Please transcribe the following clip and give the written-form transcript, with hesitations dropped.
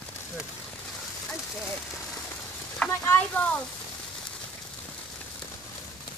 I'm scared. My eyeballs.